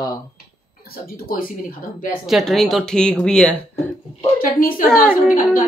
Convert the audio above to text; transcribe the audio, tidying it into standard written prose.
सब्जी तो कोई सी भी नहीं खाता, चटनी तो ठीक भी है। चटनी से और दाल से रोटी खा।